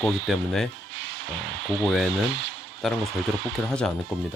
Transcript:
거기 때문에 그거 외에는 다른 거 절대로 뽑기를 하지 않을 겁니다.